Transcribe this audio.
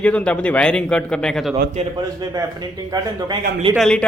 ગયો હતો ને તો આ બધી વાયરિંગ કટ કરી નાખ્યા હતો. તો અત્યારે પરેશભાઈ પ્રિન્ટિંગ કાઢે ને તો કંઈક આમ લીટા લીટા.